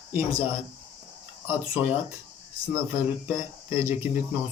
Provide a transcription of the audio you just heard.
İmza, ad soyad, sınıf ve rütbe, TC kimlik.